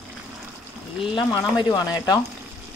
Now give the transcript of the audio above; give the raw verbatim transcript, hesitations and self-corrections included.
നല്ല മണം വരുവാണ് കേട്ടോ.